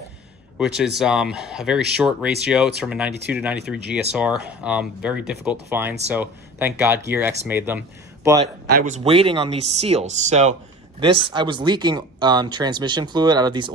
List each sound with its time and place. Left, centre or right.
0.6 s speech: centre
8.4 s speech: right; by 13.7 s centre